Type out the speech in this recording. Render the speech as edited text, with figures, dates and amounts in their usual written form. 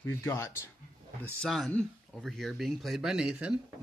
We've got the son over here being played by Nathan.